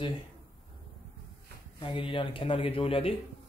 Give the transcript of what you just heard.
Yangiliklarni kanalga joyladik.